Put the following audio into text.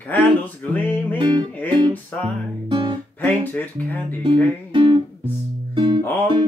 Candles gleaming inside, painted candy canes on.